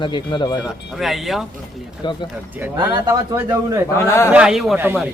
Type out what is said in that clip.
એકને દવા દે. અમે આવીએ હો. ચોક્કસ. ના ના, તમારે ચોય જવું નહીં. અમે આવીએ ઓટો મારી.